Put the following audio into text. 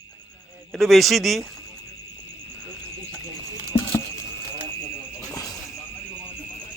একটু বেশি দিই।